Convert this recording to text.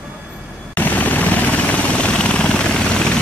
(no speech)